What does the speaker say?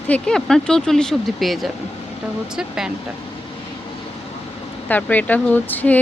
থেকে আপনার 44 অবধি পেয়ে যাবেন। এটা হচ্ছে প্যান্টটা। তারপর এটা হচ্ছে